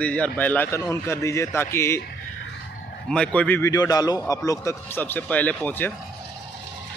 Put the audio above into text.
दीजिए और bell icon on कर दीजिए ताकि मैं कोई भी वीडियो डालूँ आप लोग तक सबसे पहले पहुँचे।